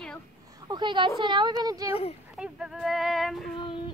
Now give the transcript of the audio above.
Okay guys, so now we're gonna do a